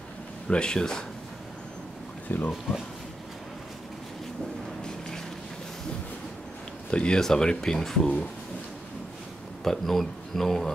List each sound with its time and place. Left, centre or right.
0.5 s speech: centre
2.2 s speech: left
6.9 s speech: left
9.6 s speech: centre